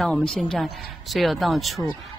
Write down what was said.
我们现在所有到处。